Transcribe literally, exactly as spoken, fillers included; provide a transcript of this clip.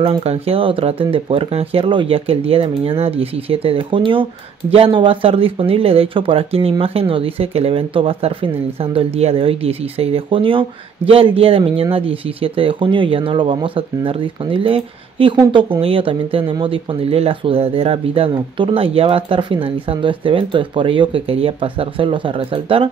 Lo han canjeado, traten de poder canjearlo, ya que el día de mañana diecisiete de junio ya no va a estar disponible. De hecho, por aquí en la imagen nos dice que el evento va a estar finalizando el día de hoy dieciséis de junio. Ya el día de mañana diecisiete de junio ya no lo vamos a tener disponible. Y junto con ello también tenemos disponible la sudadera Vida Nocturna, ya va a estar finalizando este evento, es por ello que quería pasárselos a resaltar.